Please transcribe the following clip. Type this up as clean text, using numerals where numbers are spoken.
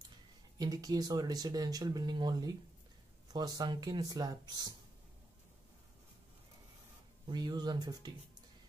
In the case of residential building only, for sunken slabs we use 150.